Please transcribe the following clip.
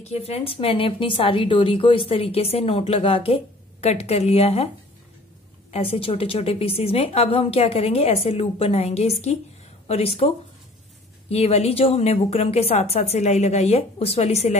देखिए फ्रेंड्स, मैंने अपनी सारी डोरी को इस तरीके से नोट लगा के कट कर लिया है ऐसे छोटे छोटे पीसेस में। अब हम क्या करेंगे, ऐसे लूप बनाएंगे इसकी और इसको ये वाली जो हमने बुकरम के साथ साथ सिलाई लगाई है उस वाली सिलाई।